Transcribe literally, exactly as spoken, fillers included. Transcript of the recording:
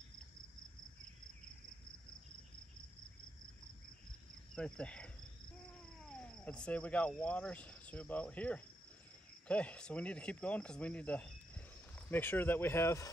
Right there. I'd say we got water to about here. Okay, so we need to keep going because we need to make sure that we have